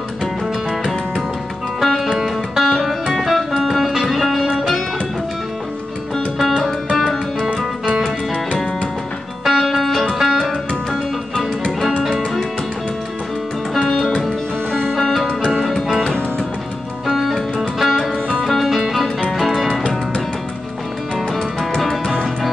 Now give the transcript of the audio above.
(no speech)